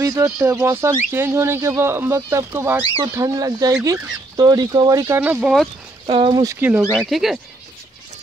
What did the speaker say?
तो मौसम चेंज होने के वक्त आपको बर्ड्स को ठंड लग जाएगी, तो रिकवरी करना बहुत मुश्किल होगा, ठीक है।